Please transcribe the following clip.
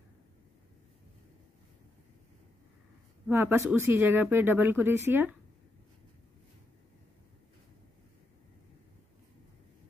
वापस उसी जगह पे डबल क्रोशिया।